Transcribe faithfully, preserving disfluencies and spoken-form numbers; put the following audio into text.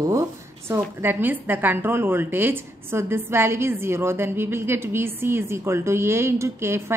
So that means the control voltage. So this value is zero. Then we will get V C is equal to A into K phi.